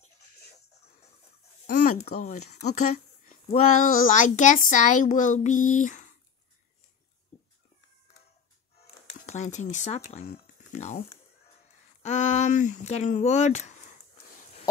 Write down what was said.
Oh my god. Okay. Well, I guess I will be planting a sapling. No. Getting wood.